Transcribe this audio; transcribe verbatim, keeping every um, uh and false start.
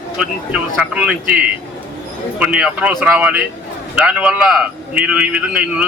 కొంచెం సెంట్రల్ నుంచి కొన్ని అప్రూవల్స్ రావాలి. దానివల్ల మీరు ఈ విధంగా ఇన్ని.